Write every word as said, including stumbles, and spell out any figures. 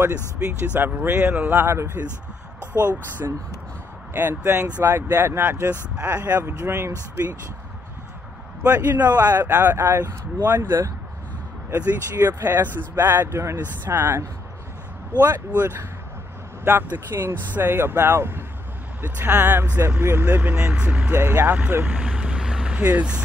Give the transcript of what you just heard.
Speeches. I've read a lot of his quotes and, and things like that, not just I Have a Dream speech. But, you know, I, I, I wonder as each year passes by during this time, what would Doctor King say about the times that we're living in today after his